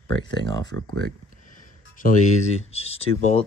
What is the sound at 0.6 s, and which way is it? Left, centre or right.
Speech, right.